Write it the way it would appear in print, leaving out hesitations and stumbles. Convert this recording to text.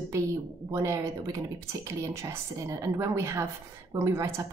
Be one area that we're going to be particularly interested in. And when we write up